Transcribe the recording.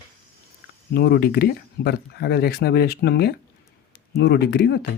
100 degree ಬರ್ತದೆ. ಹಾಗಾದರೆ ಎಕ್ಸ್ನ ಬೆಲೆ ಎಷ್ಟು ನಮಗೆ? 100 ಡಿಗ್ರಿ ಗೊತ್ತಾಯ್ತು.